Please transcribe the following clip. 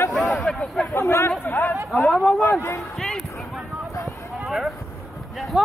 1, 1, 1.